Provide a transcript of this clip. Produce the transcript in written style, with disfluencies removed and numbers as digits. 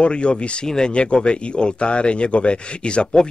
Visine njegove i oltare njegove i zapovjedio.